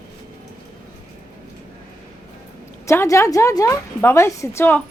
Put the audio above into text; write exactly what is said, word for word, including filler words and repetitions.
যা যা যা যা, বাবা এসছে, চ।